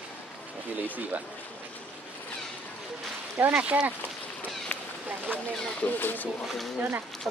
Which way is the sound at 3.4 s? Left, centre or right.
Right.